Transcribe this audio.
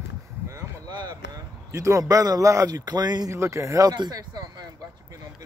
Man, I'm alive, man. You doing better than alive. You clean. You looking healthy. Can I say something, man, about you been on?